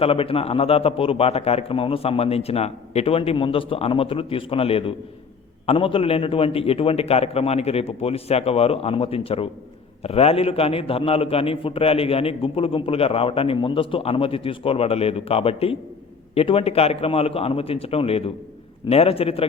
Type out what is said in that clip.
తలపెట్టిన అన్నదాత పోరు బాట కార్యక్రమంను సంబంధించిన ఎటువంటి ముందస్తు అనుమతులు తీసుకునలేదు. అనుమతులు లేనటువంటి ఎటువంటి కార్యక్రమానికి రేపు పోలీస్ శాఖ వారు అనుమతించరు. ర్యాలీలు కానీ, ధర్నాలు కానీ, ఫుట్ ర్యాలీ కానీ గుంపులు గుంపులుగా రావటాన్ని ముందస్తు అనుమతి తీసుకోబడలేదు కాబట్టి ఎటువంటి కార్యక్రమాలకు అనుమతించటం లేదు. నేర చరిత్ర.